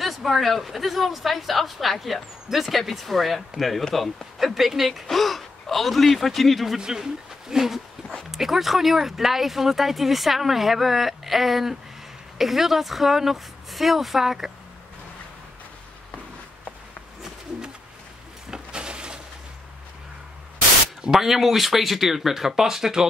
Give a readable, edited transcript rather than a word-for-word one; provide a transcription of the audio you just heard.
Dus Bardo, het is al ons vijfde afspraakje. Dus ik heb iets voor je. Nee, wat dan? Een picknick. Oh, wat lief, had je niet hoeven te doen. Ik word gewoon heel erg blij van de tijd die we samen hebben. En ik wil dat gewoon nog veel vaker. Banjermovies presenteert met gepaste trots.